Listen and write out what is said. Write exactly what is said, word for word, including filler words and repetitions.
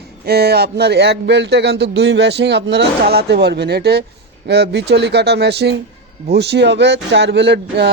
আপনার এক বেল্টে কিন্তু দুই মেশিন আপনারা চালাতে পারবেন। এটা বিচলি কাটা মেশিন, ভুসি হবে চার বেলেট।